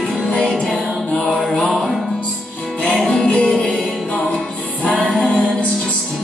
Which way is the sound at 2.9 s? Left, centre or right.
Centre.